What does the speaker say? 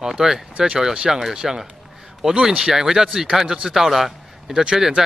哦，对，这球有像了，有像了。我录影起来，你回家自己看就知道了。你的缺点在。